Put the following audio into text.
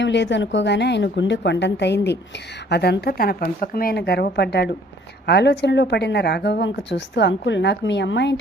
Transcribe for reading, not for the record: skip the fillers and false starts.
లేదు అనుకోగానే ఆయన గుండె కొండంతయింది. అదంతా తన పెంపకమే అని గర్వపడ్డాడు. ఆలోచనలో పడిన రాఘవ వంక చూస్తూ, అంకుల్, నాకు మీ అమ్మాయి అంటే